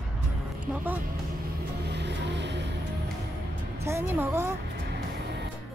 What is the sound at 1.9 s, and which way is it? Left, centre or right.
Music, right.